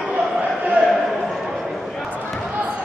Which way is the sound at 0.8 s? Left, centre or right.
Centre.